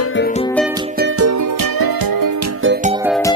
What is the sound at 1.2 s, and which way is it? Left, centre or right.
Music, right.